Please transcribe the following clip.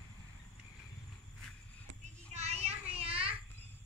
Pergi ke ayah ya.